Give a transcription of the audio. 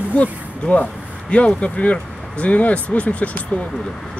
Год-два. Я вот, например, занимаюсь с 86 -го года.